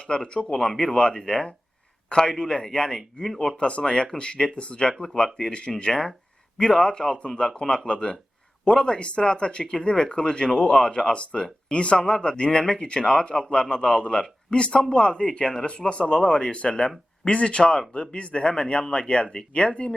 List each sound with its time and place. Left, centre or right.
0.0 s speech: left
3.6 s speech: left